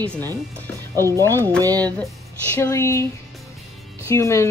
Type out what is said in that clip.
Seasoning, along with chili, cumin.